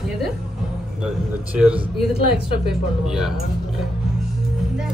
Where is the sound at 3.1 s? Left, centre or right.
Centre.